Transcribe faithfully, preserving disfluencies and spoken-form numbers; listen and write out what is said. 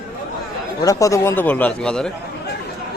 ওটা কত পর্যন্ত বললো আজকে বাজারে?